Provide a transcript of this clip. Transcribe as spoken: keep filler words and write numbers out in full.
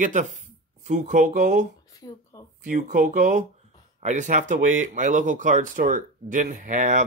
Get the Fuecoco. Fuecoco. Fuecoco. I just have to wait. My local card store didn't have.